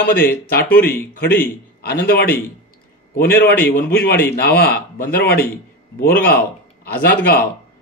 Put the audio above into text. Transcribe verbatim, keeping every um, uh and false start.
मध्ये चाटोरी, खडी, आनंदवाडी, कोनेरवाडी, वनभुजवाडी, नाव्हा, बंदरवाडी, बोरगाव, आझादगाव.